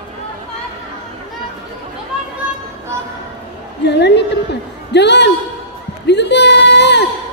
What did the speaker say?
Jalan di tempat. Jalan di tempat.